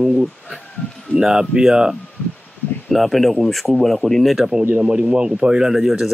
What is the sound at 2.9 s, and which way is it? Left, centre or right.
Speech, centre.